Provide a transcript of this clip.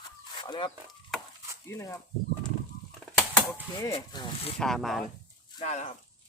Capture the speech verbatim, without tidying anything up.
เอาเลยครับ นิดนึงครับ โอเค อ่าวิชามาร ได้แล้วครับ